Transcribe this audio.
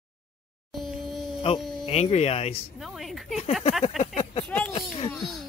Oh, angry eyes. No angry eyes.